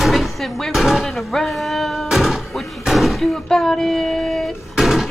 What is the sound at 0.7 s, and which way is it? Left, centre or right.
Speech, centre.